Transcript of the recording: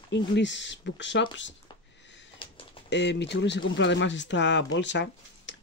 English Bookshops. Mi churri se compró además esta bolsa.